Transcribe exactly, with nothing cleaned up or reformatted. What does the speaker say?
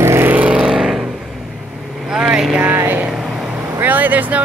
All right, guys. Really, there's no